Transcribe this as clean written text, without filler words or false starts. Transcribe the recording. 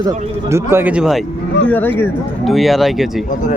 দুধ কয় কেজি ভাই? 2-2.5 কেজি। 2-2.5 কেজি।